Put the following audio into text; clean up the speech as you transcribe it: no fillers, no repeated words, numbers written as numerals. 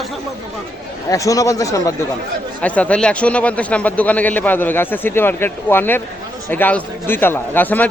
149 number দোকান। আচ্ছা, তাহলে 149 নাম্বার দোকানে গেলে পাওয়া যাবে গাউসিয়া সিটি মার্কেট ওয়ানের গাউস দুইতলা, গাউসিয়া।